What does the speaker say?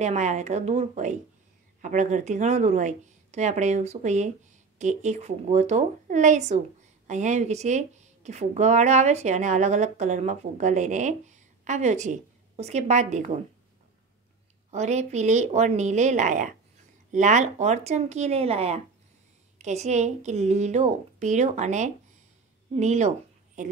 એમાં આવે કે દૂર હોય, આપણા ઘરથી ઘણો દૂર હોય, તો આપણે એવું શું કહીએ કે એક ફુગ્ગો તો લઈશું. અહીંયા એવું કે છે કે ફુગ્ગાવાળો આવે છે અને અલગ અલગ કલરમાં ફુગ્ગા લઈને આવ્યો છે. उसके बाद देखो, हरे पीले और नीले लाया, લાલ ઓર ચમકીલે લાયા. કે છે કે લીલો, પીળો અને નીલો.